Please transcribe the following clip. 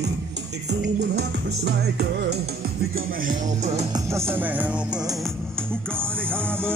Ik voel mijn hart bezwijken. Wie kan mij helpen? Kan zij mij helpen? Hoe kan ik haar